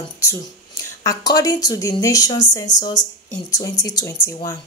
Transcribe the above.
2, according to the Nation Census in 2021.